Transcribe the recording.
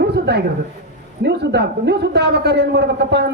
ನೀವು ಶುದ್ಧ ಆಗಿರ್ಬೇಕು. ನೀವು ಶುದ್ಧ ಆಗ್ಬೇಕು. ನೀವು ಶುದ್ಧ ಆಗ್ಬೇಕಾದ್ರೆ ಏನ್ ಮಾಡ್ಬೇಕಪ್ಪ?